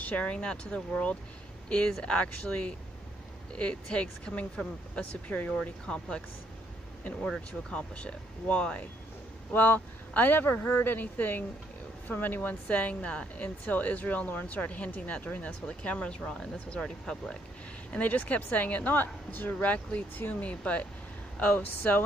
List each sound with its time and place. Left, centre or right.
0.0 s speech: left
0.4 s speech: centre
7.2 s speech: centre
7.7 s speech: left
9.5 s speech: left; by 17.4 s centre
17.9 s speech: left